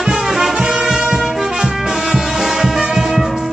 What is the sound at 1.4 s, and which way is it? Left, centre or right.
Music, centre.